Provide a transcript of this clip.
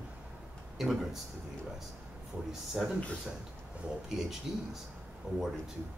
immigrants to the U.S., 47% of all PhDs awarded to